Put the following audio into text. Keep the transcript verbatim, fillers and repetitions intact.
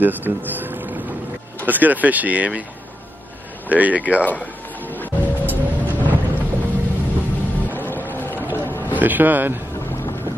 Distance. Let's get a fishy, Amy. There you go. Fish on.